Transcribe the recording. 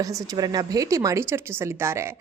ಗೃಹ ಸಚಿವರನ್ನ ಭೇಟಿ ಮಾಡಿ ಚರ್ಚಿಸಲಿದ್ದಾರೆ.